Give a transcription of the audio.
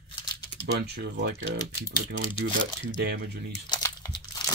Bunch of like people that can only do about 2 damage when he's.